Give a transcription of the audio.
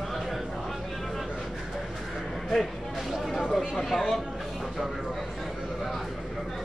Por favor.